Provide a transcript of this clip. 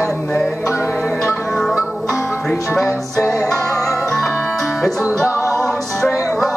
And narrow. Preacher man said, it's a long straight road.